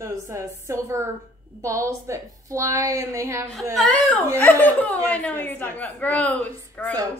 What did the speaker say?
silver balls that fly and they have the... Oh, yes, I know what you're talking about. Gross, gross. So.